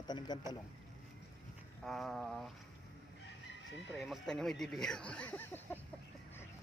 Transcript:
Tanim kang talong. Siyempre, magtanim ay dibi.